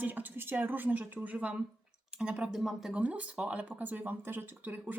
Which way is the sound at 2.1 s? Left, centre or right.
Right.